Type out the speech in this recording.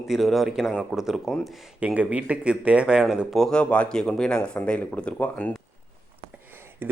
120 ரூபா வரைக்கும் நாங்கள் கொடுத்துருக்கோம். எங்கள் வீட்டுக்கு தேவையானது போக பாக்கியை கொண்டு போய் நாங்கள் சந்தையில் கொடுத்துருக்கோம். இது.